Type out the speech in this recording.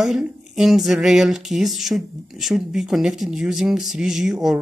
In the real case should be connected using 3G or.